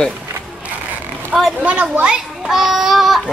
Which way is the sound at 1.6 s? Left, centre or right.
Right.